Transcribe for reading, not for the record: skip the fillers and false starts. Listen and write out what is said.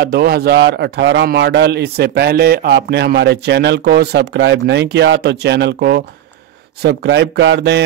2018 model. इससे पहले आपने हमारे चैनल को सब्सक्राइब नहीं किया तो चैनल को सब्सक्राइब कर दें।